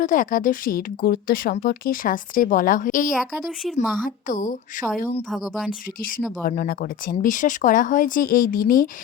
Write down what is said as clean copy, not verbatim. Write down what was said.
একাদশীর গুরুত্ব সম্পর্কে শাস্ত্রে বলা হয়, এই একাদশীর মাহাত্ম্য স্বয়ং ভগবান শ্রীকৃষ্ণ বর্ণনা করেছেন। বিশ্বাস করা হয় যে এই দিনে